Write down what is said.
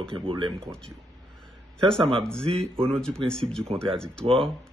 Okenn pwoblèm kont yo. Sèl sa m ap di, au nom du principe du contradictoire.